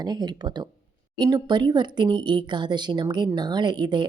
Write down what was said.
ಹೇಳ್ಬೋದು. ಇನ್ನು ಪರಿವರ್ತಿನಿ ಏಕಾದಶಿ ನಮಗೆ ನಾಳೆ ಇದೆ.